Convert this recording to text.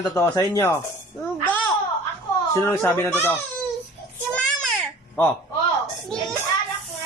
Totoo sa inyo? Hindi. Ako. Sino nagsabi ng totoo? Si Mama. Oh. Oh, eh di alak.